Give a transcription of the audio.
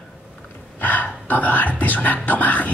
Todo arte es un acto mágico.